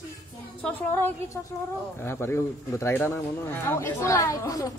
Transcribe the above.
Sos loro iki, sos loro. Ah, baru nggo terakhiran ah ngono. Oh, iku lah iku.